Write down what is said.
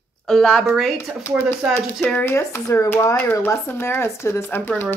Elaborate for the Sagittarius. Is there a why or a lesson there as to this Emperor in